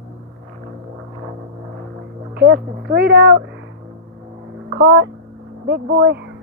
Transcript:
Cast it straight out. Caught. Big boy.